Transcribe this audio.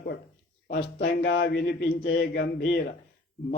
స్పష్టంగా వినిపించే గంభీర.